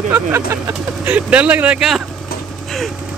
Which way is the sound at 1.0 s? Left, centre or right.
Centre.